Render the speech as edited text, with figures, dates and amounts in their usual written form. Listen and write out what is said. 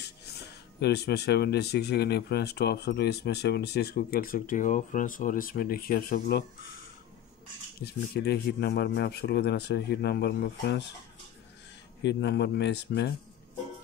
और इसमें 76 सेकंड है फ्रेंड्स, तो आप सब लोग इसमें 76 को खेल सकते हो फ्रेंड्स। और इसमें देखिए आप सब लोग इसमें के लिए हिट नंबर में आप सब लोग देना चाहिए। हिट नंबर में friends, hit number में इसमें।